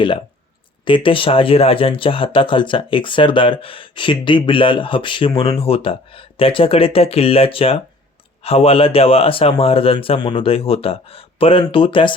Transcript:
गेला. तेथे शहाजीराजांच्या हाताखालचा एक सरदार सिद्दी बिलाल हबशी म्हणून होता. त्याच्याकडे त्या किल्ल्याचा हवाला द्यावा असा महाराजांचा मनोदय होता. परंतु त्या.